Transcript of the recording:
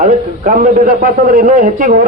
ಅದಕ್ಕೆ ಕಮ್ಮಿ ಬಿದ್ದಪ್ಪ ಅಂತಂದ್ರೆ ಇನ್ನೂ ಹೆಚ್ಚಿಗೆ.